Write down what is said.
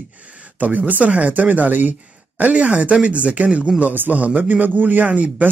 طب يا مستر هيعتمد على إيه؟ قال لي هيعتمد إذا كان الجملة أصلها مبني مجهول يعني.